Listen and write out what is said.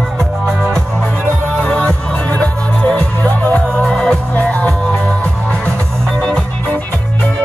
You better run, you better take cover. Yeah.